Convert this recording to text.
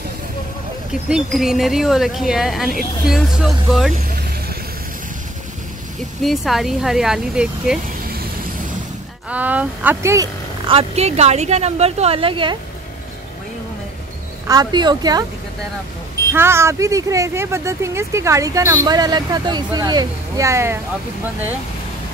कितनी ग्रीनरी हो रखी है and it feels so good इतनी सारी हरियाली देख के। आपके गाड़ी का नंबर तो अलग है। वही हूँ मैं। आप ही हो क्या? दिखता है ना आपको? हाँ, आप ही दिख रहे थे, but the thing is कि गाड़ी का नंबर अलग था तो इसीलिए। या। ऑफिस बंद है।